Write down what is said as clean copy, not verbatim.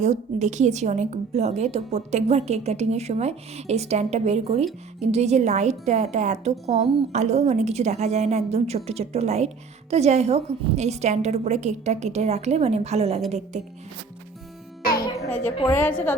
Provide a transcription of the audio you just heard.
আগেও দেখিয়েছি অনেক ব্লগে। তো প্রত্যেকবার কেক কাটিংয়ের সময় এই স্ট্যান্ডটা বের করি, কিন্তু এই যে লাইটটা, এটা এত কম আলো, মানে কিছু দেখা যায় না, একদম ছোট্ট ছোট্ট লাইট। তো যাই হোক, এই স্ট্যান্ডটার উপরে কেকটা কেটে রাখলে মানে ভালো লাগে দেখতে। এই যে পড়ে আছে।